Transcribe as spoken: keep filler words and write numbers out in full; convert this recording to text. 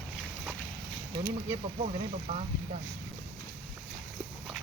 เดี๋ยวนี้มันเอียดปะป้องแต่ไม่ปะปาไม่ได้